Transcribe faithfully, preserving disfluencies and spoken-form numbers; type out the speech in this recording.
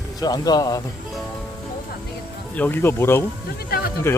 저 안 가. 더워서 안 되겠다. 여기가 뭐라고? 좀 이따가 좀 그러니까.